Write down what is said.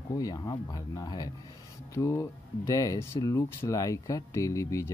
को यहाँ भरना है। तो dash looks like a television.